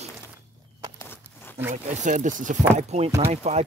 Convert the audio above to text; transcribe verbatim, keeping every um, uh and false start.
And like I said, this is a five point nine five.